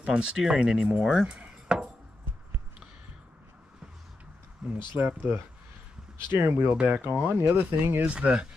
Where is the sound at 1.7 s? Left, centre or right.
Right.